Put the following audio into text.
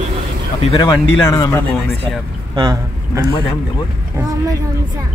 അപ്പൊ ഇവരെ വണ്ടിയിലാണ് നമ്മൾ പോകുന്നത്. മുഹമ്മദ് ഹംസ.